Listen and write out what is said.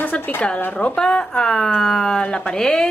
A salpicar la ropa, a la pared.